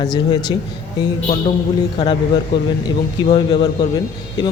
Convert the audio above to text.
হাজির হয়েছি। এই কন্ডোমগুলি কারা ব্যবহার করবেন এবং কিভাবে ব্যবহার করবেন এবং।